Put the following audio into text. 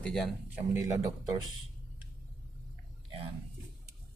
Dyan sa Manila Doctors. Yan.